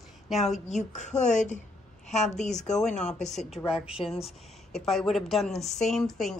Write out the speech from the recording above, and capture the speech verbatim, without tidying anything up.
Now you could have these go in opposite directions. If I would have done the same thing